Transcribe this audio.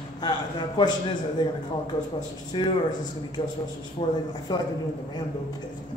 The question is, are they going to call it Ghostbusters 2 or is this going to be Ghostbusters 4? I feel like they're doing the Rambo pit.